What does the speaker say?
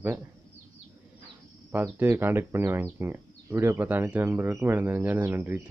பார்த்துட்டு காண்டாக்ட் பண்ணி வாங்கிக்கோங்க. வீடியோ பார்த்த அனைத்து நண்பர்களுக்கும் எனது நெஞ்சார்ந்த நன்றி.